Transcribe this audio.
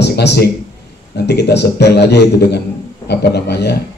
Masing-masing. Nanti kita setel aja itu dengan apa namanya.